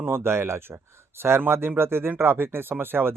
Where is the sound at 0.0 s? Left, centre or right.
Right.